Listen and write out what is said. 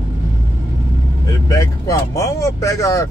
Ele pega com a mão ou pega